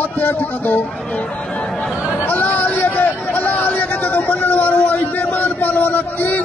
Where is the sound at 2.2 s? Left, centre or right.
Left.